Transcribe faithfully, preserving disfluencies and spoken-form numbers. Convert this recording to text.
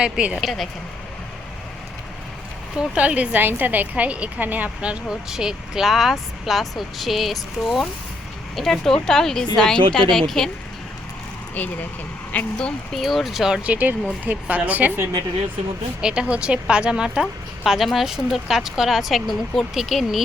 পেয়ে যাবেন। এটা দেখেন, টোটাল ডিজাইনটা দেখাই। এখানে আপনার হচ্ছে গ্লাস প্লাস হচ্ছে স্টোন। এটা টোটাল ডিজাইনটা দেখেন, এই যে দেখেন, একদম পিওর জর্জেটের মধ্যে পাচ্ছেন। এটা হচ্ছে পাজামাটা, পাজামার সুন্দর কাজ করা আছে একদম উপর থেকে নিচ।